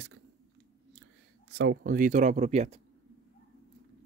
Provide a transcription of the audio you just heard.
Sau în viitorul apropiat.